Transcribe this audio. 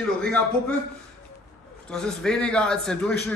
Kilo Ringerpuppe. Das ist weniger als der Durchschnitt.